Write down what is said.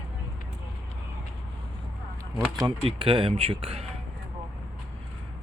От вам і КМчик.